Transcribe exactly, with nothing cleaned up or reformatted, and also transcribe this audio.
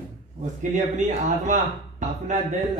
उसके लिए अपनी आत्मा, अपना दिल।